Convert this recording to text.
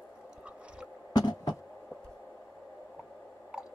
(no speech)